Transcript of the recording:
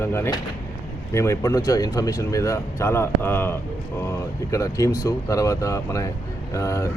భాగంగానే మేము ఎప్పటి నుంచో ఇన్ఫర్మేషన్ మీద చాలా ఇక్కడ టీమ్స్, తర్వాత మన.